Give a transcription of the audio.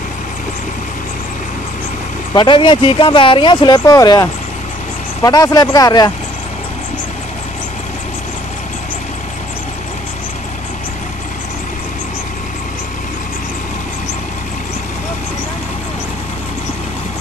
पटे दियां चीकां पै रहियां, स्लिप हो रहा, पटा स्लिप कर रहा।